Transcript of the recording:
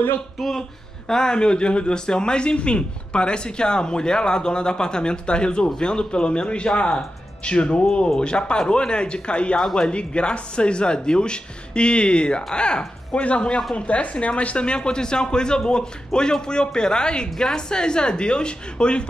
Molhou tudo. Ai, meu Deus do céu. Mas enfim, parece que a mulher lá, dona do apartamento, tá resolvendo, pelo menos já tirou, já parou, né, de cair água ali, graças a Deus. E, coisa ruim acontece, né, mas também aconteceu uma coisa boa. Hoje eu fui operar e graças a Deus, hoje